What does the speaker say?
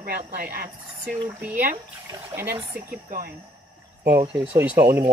Red light at 2 p.m. and then she keep going. Oh, okay. So it's not only.